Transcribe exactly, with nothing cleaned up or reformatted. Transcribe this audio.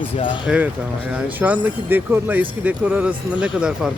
Ya. Evet ama yani şu andaki dekorla eski dekor arasında ne kadar fark